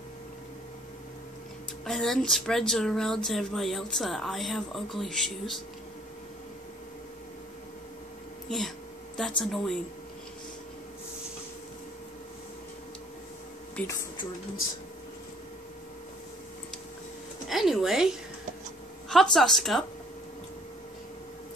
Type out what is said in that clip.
And then spreads it around to everybody else that I have ugly shoes. Yeah, that's annoying. Beautiful Jordans. Anyway, hot sauce cup.